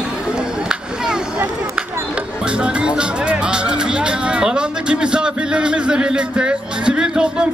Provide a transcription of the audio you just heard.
Alandaki misafirlerimizle birlikte sivil toplum